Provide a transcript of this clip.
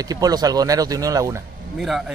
Equipo de los Algodoneros de Unión Laguna. Mira,